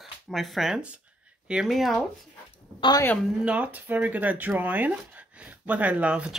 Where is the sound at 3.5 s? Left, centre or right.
Right.